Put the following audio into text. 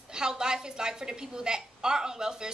How life is like for the people that are on welfare.